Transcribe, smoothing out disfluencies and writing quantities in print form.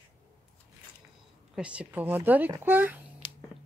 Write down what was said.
Questi pomodori qua.